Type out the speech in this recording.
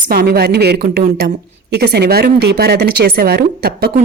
స్వామివారిని వేడుకుంటూ ఉంటాము. ఇక శనివారం దీపారాధన చేసేవారు తప్పకుండా.